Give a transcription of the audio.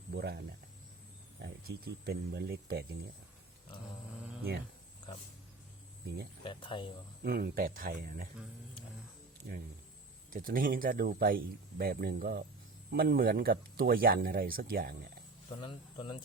โบราณอ่ะที่เป็นเหมือนเลข8อย่างเงี้ย อ๋อ เนี่ย ครับ อย่างเงี้ย แปดไทยเหรอ แปดไทยอะนะ แต่ตัวนี้ถ้าดูไปอีกแบบหนึ่งก็มันเหมือนกับตัวยันอะไรสักอย่างเนี่ย ตัวนั้น